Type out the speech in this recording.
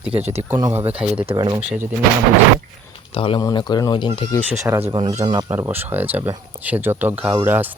যদি কোনোভাবে খাইয়ে দিতে পারেন এবং সে যদি না বুঝে, তাহলে মনে করেন ওই দিন থেকেই সে সারা জীবনের জন্য আপনার বশ হয়ে যাবে। সে যত ঘাউড়া।